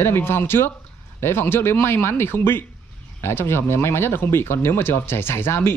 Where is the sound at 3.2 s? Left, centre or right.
Left.